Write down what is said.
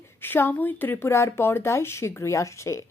সময় ত্রিপুরার পর্দায় শীঘ্রই আসছে।